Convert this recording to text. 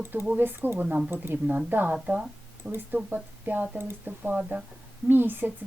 Тобто обов'язково нам потрібна дата, листопад, 5 листопада, місяць.